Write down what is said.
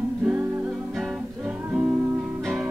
(no speech)